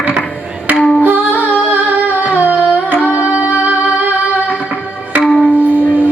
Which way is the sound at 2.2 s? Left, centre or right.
Right.